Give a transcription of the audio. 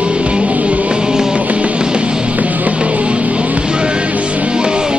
The road to race.